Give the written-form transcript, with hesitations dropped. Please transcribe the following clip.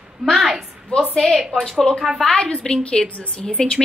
Mas você pode colocar vários brinquedos assim. Recentemente